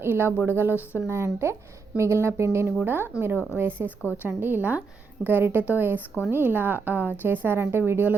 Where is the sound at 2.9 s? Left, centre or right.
Right.